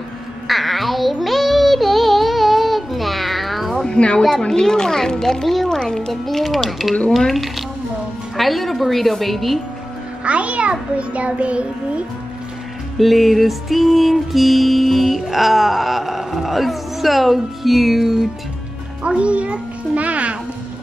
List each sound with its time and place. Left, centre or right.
0.5 s music: centre
3.8 s a sound: left
4.5 s a child's voice: centre
5.8 s music: centre
10.2 s a child's voice: right
13.0 s music: centre
19.0 s a child's voice: right